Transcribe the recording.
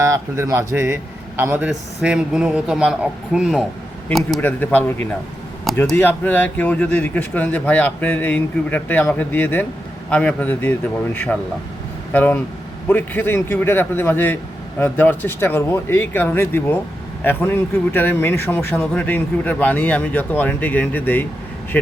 আপনাদের মাঝে আমাদের সেম গুণগত মান অক্ষুণ্ণ ইনকিউবেটর দিতে পারবো কি না। যদি আপনারা কেউ যদি রিকোয়েস্ট করেন যে ভাই আপনার এই ইনকিউবেটরটাই আমাকে দিয়ে দেন, আমি আপনাদের দিয়ে দিতে পারবো ইনশাআল্লাহ। কারণ পরীক্ষিত ইনকিউবেটর আপনাদের মাঝে দেওয়ার চেষ্টা করব, এই কারণে দিব। এখন ইনকিউবেটরের মেইন সমস্যা, নতুন একটা ইনকিউবেটর বানিয়ে আমি যত ওয়ারেন্টি গ্যারেন্টি দেই।